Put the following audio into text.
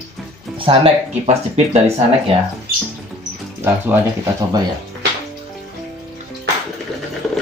Sanek, kipas jepit dari Sanek ya. Langsung aja kita coba ya.